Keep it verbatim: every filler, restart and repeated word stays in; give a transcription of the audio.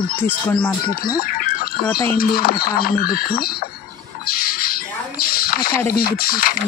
తీసుకోండి మార్కెట్లో. తర్వాత Indian economy book, academy book తీసుకోండి.